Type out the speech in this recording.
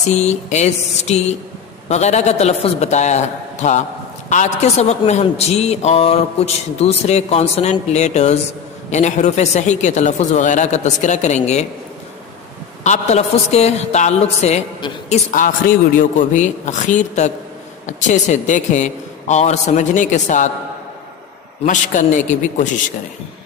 C, S, T वगैरह का तलफ़्फ़ुज़ बताया था। आज के सबक में हम जी और कुछ दूसरे कॉन्सोनेंट लेटर्स यानी हरूफ सही के तलफ़्फ़ुज़ वगैरह का तज़किरा करेंगे। आप तलफ़्फ़ुज़ के ताल्लुक़ से इस आखिरी वीडियो को भी आखिर तक अच्छे से देखें और समझने के साथ मश्क करने की भी कोशिश करें।